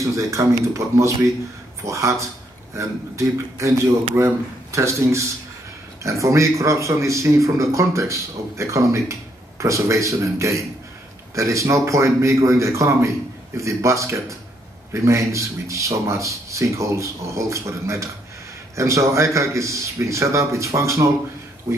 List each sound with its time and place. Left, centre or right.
0.0 s speech: right
4.7 s speech: right